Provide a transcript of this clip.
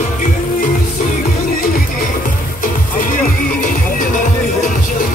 Gün yüzü göremedim.